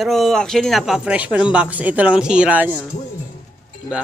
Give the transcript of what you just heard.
Pero actually, napaka-fresh pa ng box. Ito lang ang sira niya. Diba?